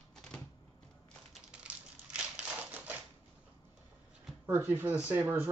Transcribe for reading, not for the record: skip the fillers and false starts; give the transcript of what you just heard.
Rookie for the Sabres,